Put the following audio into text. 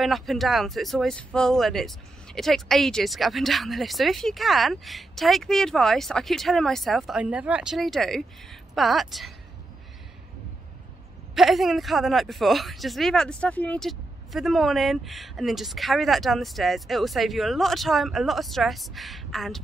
Up and down, so it's always full and it takes ages to get up and down the lift. So if you can, take the advice I keep telling myself that I never actually do, but put everything in the car the night before. Just leave out the stuff you need to for the morning and then just carry that down the stairs. It will save you a lot of time, a lot of stress, and